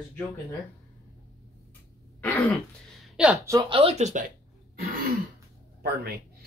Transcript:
There's a joke in there. Yeah, so I like this bag. Pardon me.